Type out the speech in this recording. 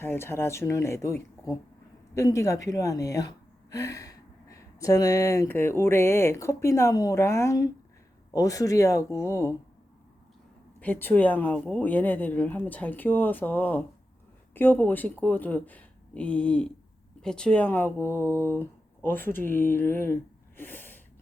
잘 자라주는 애도 있고 끈기가 필요하네요. 저는 그 올해 커피나무랑 어수리하고 배초향하고 얘네들을 한번 잘 키워서 키워보고 싶고, 또 이 배초향하고 어수리를